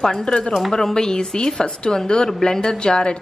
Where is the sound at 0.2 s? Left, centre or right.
Left.